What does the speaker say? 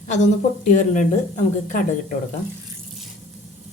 അതൊന്ന് പൊട്ടി വരുന്നുണ്ട്. നമുക്ക് കടുക് ഇട്ട് കൊടുക്കാം.